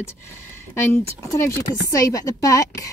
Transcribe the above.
And I don't know if you can see, but the back.